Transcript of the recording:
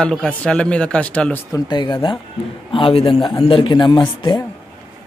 కష్టాల మీద కష్టాలు వస్తుంటాయి కదా, ఆ విధంగా. అందరికీ నమస్తే.